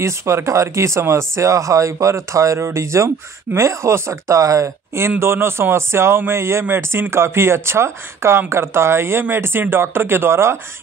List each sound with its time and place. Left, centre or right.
0.0 s speech: right